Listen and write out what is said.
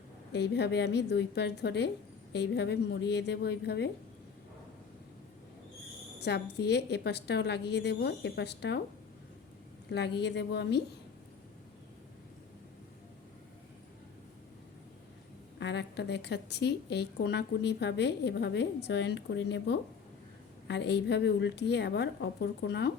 এইভাবে আমি দুই পাশ ধরে এইভাবে মুড়িয়ে দেব, এইভাবে চাপ দিয়ে এপাশটাও লাগিয়ে দেব, এপাশটাও লাগিয়ে দেব আমি। আর একটা দেখাচ্ছি, এই কোনাকুনিভাবে এভাবে জয়েন্ট করে নেব, আর এইভাবে উল্টিয়ে আবার অপর কোনাও।